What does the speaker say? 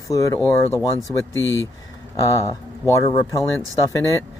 Fluid or the ones with the water repellent stuff in it.